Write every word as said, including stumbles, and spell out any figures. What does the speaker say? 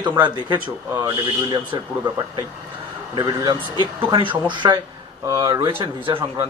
তোমরা দেখেছো ডেভিড উইলিয়ামসের পুরো ব্যাপারটাই। ডেভিড উইলিয়ামস একটুখানি সমস্যায় রয়েছেন ভিসা সংক্রান্ত।